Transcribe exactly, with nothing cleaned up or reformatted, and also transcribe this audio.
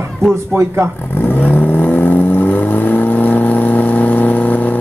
Půl spojka.